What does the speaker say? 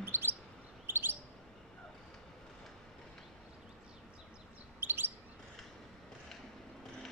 (no speech)